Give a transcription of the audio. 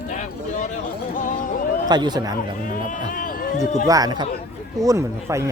ไฟอยู่สนามนะครับอ่ะอยู่กุดว่านะครับพูนเหมือนไฟ